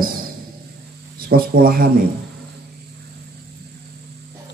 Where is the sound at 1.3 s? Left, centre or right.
Right.